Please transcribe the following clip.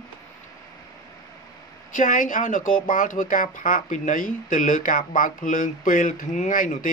ចែងឲ្យនគរបាលធ្វើការផាកពិន័យទៅលើការបើកភ្លើងពេលថ្ងៃនោះទេ។